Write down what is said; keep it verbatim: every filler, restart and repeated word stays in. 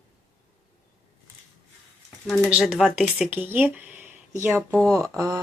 У мене вже два тисики є. Я по